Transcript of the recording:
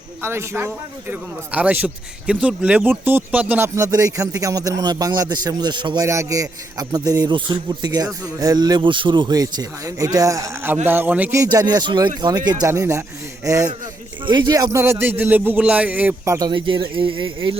250 এরকম বস্তা। 250। কিন্তু লেবুর তো উৎপাদন আপনাদের এইখান থেকে আমাদের মনে হয় বাংলাদেশের মধ্যে সবার আগে আপনাদের এই রসুলপুর থেকে লেবু শুরু হয়েছে। এটা আমরা অনেকেই জানি, আসলে অনেকেই জানি না। এই যে আপনারা যে লেবুগুলা পাঠান, এই যে এই